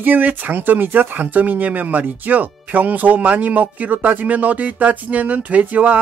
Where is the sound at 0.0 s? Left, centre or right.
Right.